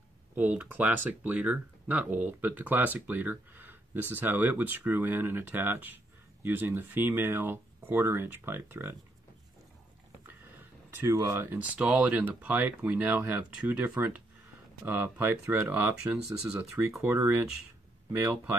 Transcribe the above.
Old classic bleeder, not old, but the classic bleeder. This is how it would screw in and attach using the female 1/4 inch pipe thread. To install it in the pipe, we now have two different pipe thread options. This is a 3/4 inch male pipe.